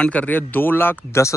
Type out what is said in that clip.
कर रही है 2,10,000।